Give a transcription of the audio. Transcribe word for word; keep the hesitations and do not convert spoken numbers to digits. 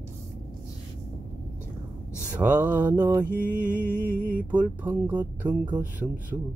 사나이 벌판 같은 가슴.